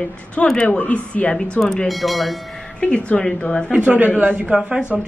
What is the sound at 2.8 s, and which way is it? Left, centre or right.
Speech, left.